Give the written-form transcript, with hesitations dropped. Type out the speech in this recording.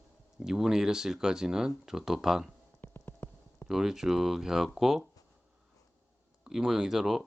2분의 1에서 1까지는 저또 반 요리 쭉 해갖고 이 모양 이대로.